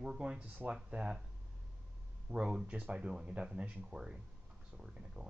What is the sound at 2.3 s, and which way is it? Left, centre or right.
Speech, centre.